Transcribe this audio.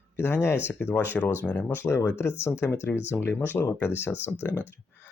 Підганяється під ваші розміри, можливо, і 30 см від землі, можливо, 50 см.